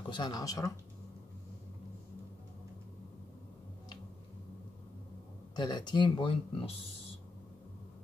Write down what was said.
Cosine 10 30.5.